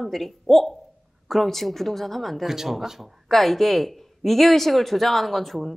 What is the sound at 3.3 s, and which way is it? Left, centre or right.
Speech, centre.